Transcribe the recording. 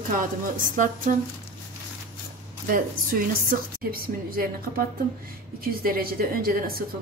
Kağıdımı ıslattım ve suyunu sıktım. Tepsimin üzerine kapattım. 200 derecede önceden ısıtılmış.